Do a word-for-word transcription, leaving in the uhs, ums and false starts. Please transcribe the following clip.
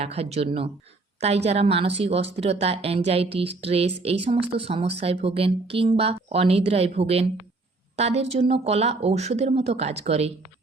রাখার জন্য। তাই যারা মানসিক অস্থিরতা, অ্যাংজাইটি, স্ট্রেস এই সমস্ত সমস্যায় ভোগেন কিংবা অনিদ্রায় ভোগেন, তাদের জন্য কলা ঔষধের মতো কাজ করে।